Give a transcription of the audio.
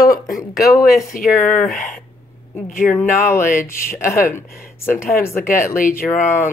Go with your knowledge. Sometimes the gut leads you wrong.